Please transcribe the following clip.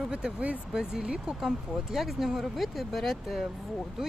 Робите ви з базиліку компот. Як з нього робити? Берете воду.